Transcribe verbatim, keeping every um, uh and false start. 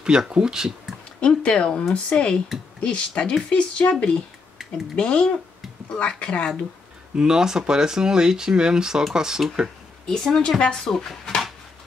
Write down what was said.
Yakult? Então, não sei. Ixi, tá difícil de abrir. É bem lacrado. Nossa, parece um leite mesmo, só com açúcar. E se não tiver açúcar?